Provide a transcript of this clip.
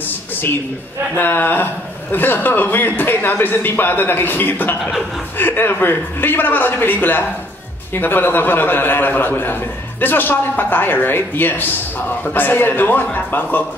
Scene na weird dynamics hindi pa ata nakikita. Ever. Hindi niyo ba napanood yung pelikula? Yung Napanood na po namin. This was shot in Pattaya, right? Yes. Oo. Masaya doon. Bangkok.